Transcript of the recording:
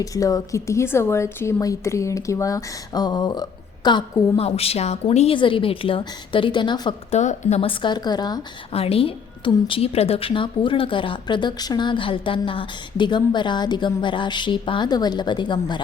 भेटलं, कितीही जवळची मैत्रीण किंवा काकू, मावश्या कोणीही जरी भेटलं तरी त्यांना फक्त नमस्कार करा आणि तुमची प्रदक्षिणा पूर्ण करा. प्रदक्षिणा घालताना दिगंबरा दिगंबरा श्रीपादवल्लभ दिगंबरा.